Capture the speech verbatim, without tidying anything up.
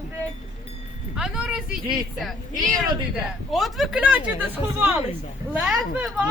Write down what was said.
Ану розійдіться, Ірод іде. От ви кляті де сховались. Ледве.